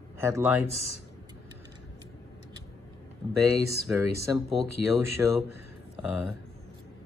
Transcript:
Headlights, base, very simple, Kyosho.